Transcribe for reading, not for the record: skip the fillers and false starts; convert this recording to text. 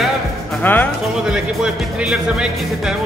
Ajá. Somos del equipo de Pit Drillers MX y tenemos